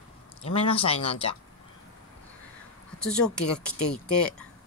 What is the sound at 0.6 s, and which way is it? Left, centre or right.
Speech, centre.